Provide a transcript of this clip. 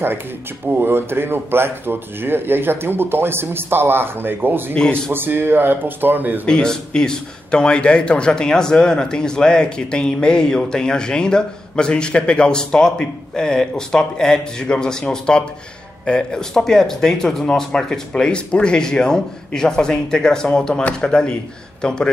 Cara, que tipo, eu entrei no Plecto outro dia e aí já tem um botão lá em cima instalar, né? Igualzinho como se fosse a Apple Store mesmo, né? Isso. Então a ideia, então já tem Asana, tem Slack, tem e-mail, tem agenda, mas a gente quer pegar os top apps, digamos assim, os top apps dentro do nosso marketplace por região e já fazer a integração automática dali. Então, por